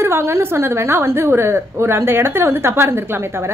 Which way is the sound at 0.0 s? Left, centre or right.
Right.